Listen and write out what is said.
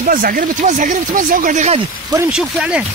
تبزع قريب تبزع قريب تبزع، اقعدي غادي وري نشوف عليه.